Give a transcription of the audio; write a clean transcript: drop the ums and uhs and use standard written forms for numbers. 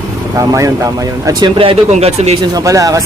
Tama yun, tama yun. At syempre, Idol, congratulations nga pala kasi